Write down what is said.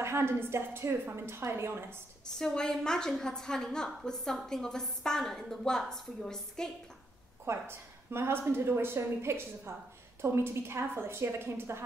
A hand in his death too, if I'm entirely honest. So I imagine her turning up was something of a spanner in the works for your escape plan. Quite. My husband had always shown me pictures of her, told me to be careful if she ever came to the house.